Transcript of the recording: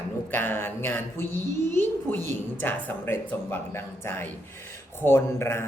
นุการ งานผู้หญิงผู้หญิงจะสำเร็จสมหวังดังใจ คนร